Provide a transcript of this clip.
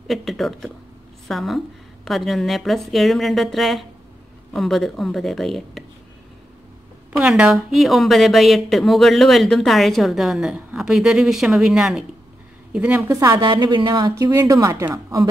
8 ഇട്ട് കൊടുത്തു. സമം 11 പ്ലസ് 7 2 എത്ര? 9. 9/8. അപ്പോൾ കണ്ടോ, ഈ 9/8 മുകളിൽ വലുതും താഴെ ചെറുതാവുന്നത്. അപ്പോൾ ഇതൊരു വിഷമ ഭിന്നാണ്. ഇത് നമുക്ക് സാധാരണ ഭിന്നമാക്കി വീണ്ടും മാറ്റണം.